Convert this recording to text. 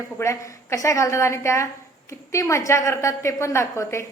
फुगड्या कशा घालतात आणि त्या किती मज्जा करतात ते पण दाखवते.